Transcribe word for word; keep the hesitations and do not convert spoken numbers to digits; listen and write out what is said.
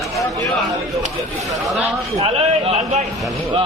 હાલો Lalbhai.